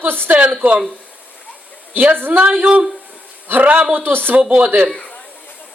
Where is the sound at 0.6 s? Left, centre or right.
Right.